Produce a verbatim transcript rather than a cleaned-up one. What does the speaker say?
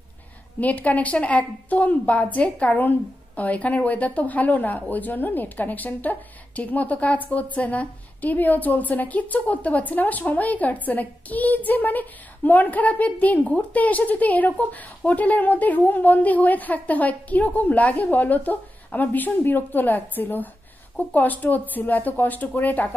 Net connection একদম বাজে, কারণ এখানের ওয়েদার তো ভালো না, ওই জন্য নেট কানেকশনটা ঠিক মতো কাজ করছে না, টিভিও চলছে না, কিচ্ছু করতে পারছে না, আমার সময়ই কাটছে না। কি যে মানে মন খারাপের দিন, ঘুরতে এসে যদি এরকম হোটেলের মধ্যে রুম বন্দি হয়ে থাকতে হয়, কিরকম লাগে বলো তো? আমার ভীষণ বিরক্ত লাগছিল, খুব কষ্ট হচ্ছিল, এত কষ্ট করে টাকা।